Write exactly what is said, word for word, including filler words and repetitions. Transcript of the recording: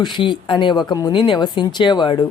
ఋషి అనే ఒక ముని నివసించేవాడు.